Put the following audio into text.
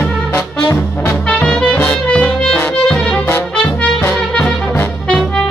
(no speech)